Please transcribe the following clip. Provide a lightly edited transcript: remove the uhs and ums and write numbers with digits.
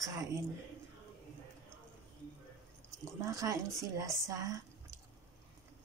Kain. Kumakain sila sa